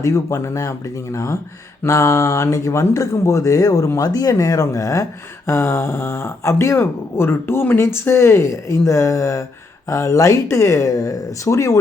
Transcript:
பதிவு பண்ணினேன் அப்படின்னீங்கன்னா, நான் அன்றைக்கி வந்திருக்கும்போது ஒரு மதிய நேரங்க, அப்படியே ஒரு 2 மினிட்ஸு இந்த லைட்டு சூரிய.